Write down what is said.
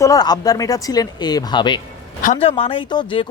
তোলার আবদার মেটাচ্ছিলেন এভাবে। হামজা মানেই তো যে।